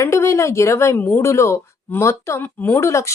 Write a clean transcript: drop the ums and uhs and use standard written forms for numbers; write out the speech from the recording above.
2023లో మొత్తం 3 లక్షల.